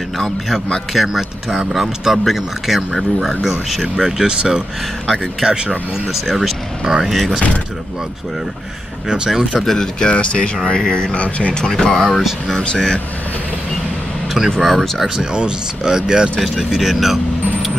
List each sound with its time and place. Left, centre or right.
0.9 s speech: centre
4.2 s speech: centre
9.3 s speech: centre
9.8 s speech: left
11.1 s speech: left
11.6 s speech: centre
12.1 s speech: centre
12.5 s speech: centre
14.6 s speech: centre
15.1 s speech: right; by 17.7 s centre